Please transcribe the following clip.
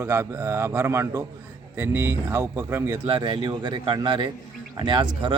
आभार मानतो. त्यांनी हा उपक्रम घेतला, रॅली वगैरे काढणार आहे आणि आज खरं.